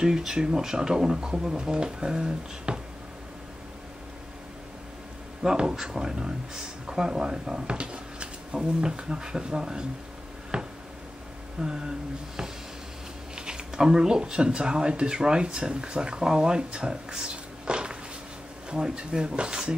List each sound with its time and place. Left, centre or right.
0.0 s speech: centre
5.6 s speech: centre
10.5 s a sound: right
13.5 s speech: centre
17.6 s a sound: right
18.7 s speech: centre